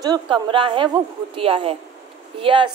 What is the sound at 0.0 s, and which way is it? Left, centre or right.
Speech, centre.